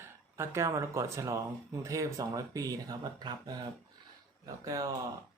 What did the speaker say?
พระแก้วมรกตฉลองกรุงเทพ200 ปีนะครับ วัดพลับนะครับ แล้วก็